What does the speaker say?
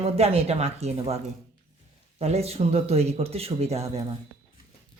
মধ্যে আমি এটা মাখিয়ে নেবো আগে, তাহলে সুন্দর তৈরি করতে সুবিধা হবে আমার।